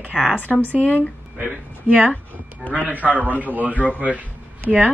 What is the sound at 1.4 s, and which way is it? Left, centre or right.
A man's voice, right.